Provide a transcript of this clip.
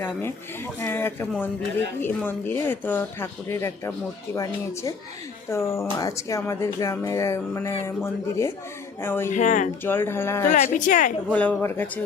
গ্রামে একটা মন্দিরে তো ঠাকুরের একটা মূর্তি বানিয়েছে। তো আজকে আমাদের গ্রামের মানে মন্দিরে ওই জল ঢালা আছে ভোলা বাবার কাছে।